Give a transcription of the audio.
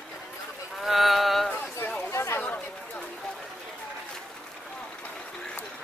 아.